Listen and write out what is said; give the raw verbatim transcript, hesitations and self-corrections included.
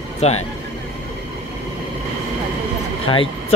在台。